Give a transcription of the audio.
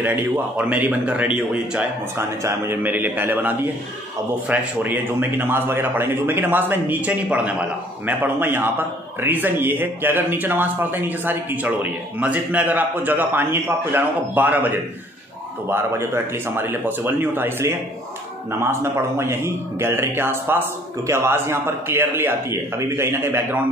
Ready हुआ और मेरी बनकर रेडी हो गई चाय। मुस्कान ने चाय मुझे मेरे लिए पहले बना दी है, अब वो फ्रेश हो रही है। जुम्मे की नमाज वगैरह पढ़ेंगे। जुम्मे की नमाज मैं नीचे नहीं पढ़ने वाला, मैं पढ़ूंगा यहाँ पर। रीज़न ये है कि अगर नीचे नमाज पढ़ते हैं नीचे सारी कीचड़ हो रही है। मस्जिद में अगर आपको जगह पानी है तो आपको जाना होगा 12 बजे, तो 12 बजे तो एटलीस्ट हमारे लिए पॉसिबल नहीं होता, इसलिए नमाज मैं पढ़ूंगा यहीं गैलरी के आसपास, क्योंकि आवाज़ यहाँ पर क्लियरली आती है। अभी भी कहीं ना कहीं बैकग्राउंड।